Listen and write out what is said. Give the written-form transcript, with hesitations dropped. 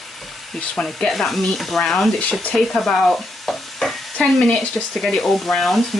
You just want to get that meat browned. It should take about 10 minutes just to get it all browned.